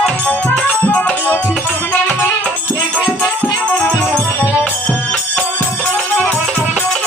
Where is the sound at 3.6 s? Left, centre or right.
Centre.